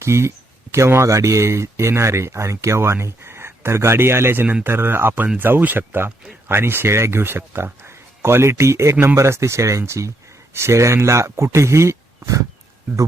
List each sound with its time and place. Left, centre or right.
0.0 s speech: right
10.5 s speech: right